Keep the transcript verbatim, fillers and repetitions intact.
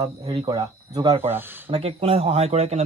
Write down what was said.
হেৰি কৰা, যোগাৰ কৰা, মানে কোনে সহায় কৰে, কেনে?